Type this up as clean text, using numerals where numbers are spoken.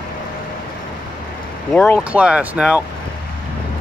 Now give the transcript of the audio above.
World class. Now,